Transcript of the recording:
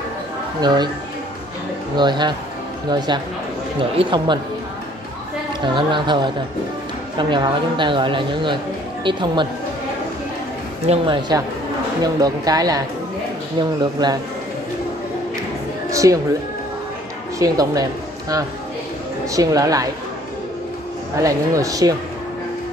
Người ha, người sao? Người ít thông minh. Thường Thanh Văn thừa rồi. Trong nhà Phật của chúng ta gọi là những người ít thông minh. Nhưng mà sao? Nhưng được cái là, nhưng được là siêng tụng niệm ha, siêng lỡ lại, phải là những người siêng.